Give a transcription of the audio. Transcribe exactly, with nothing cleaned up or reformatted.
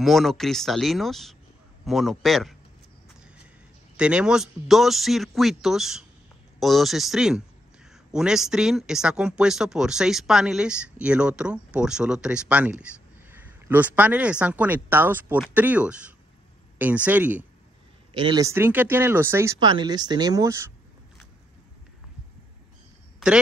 Monocristalinos, monoper. Tenemos dos circuitos o dos strings. Un string está compuesto por seis paneles y el otro por solo tres paneles. Los paneles están conectados por tríos en serie. En el string que tienen los seis paneles tenemos tres.